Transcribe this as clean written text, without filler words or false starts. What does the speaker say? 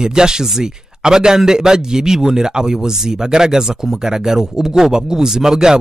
Bihe byashize, Abagande bagiye bibonera abayobozi bagaragaza ku mugaragaro ubwoba bw'ubuzima bwabo.